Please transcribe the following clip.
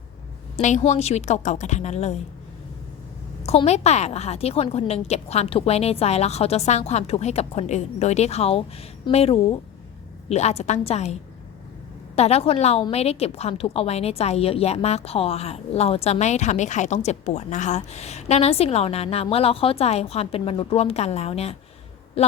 ในห้วงชีวิตเก่าๆกันทั้งนั้นเลย คงไม่แปลกอะค่ะที่คนคนนึงเก็บความทุกข์ไว้ในใจแล้วเขาจะสร้างความทุกข์ให้กับคนอื่น โดยที่เขาไม่รู้ หรืออาจจะตั้งใจ แต่ถ้าคนเราไม่ได้เก็บความทุกข์เอาไว้ในใจเยอะแยะมากพอค่ะ เราจะไม่ทำให้ใครต้องเจ็บปวดนะคะ ดังนั้นสิ่งเหล่านั้นนะเมื่อเราเข้าใจความเป็นมนุษย์ร่วมกันแล้วเนี่ย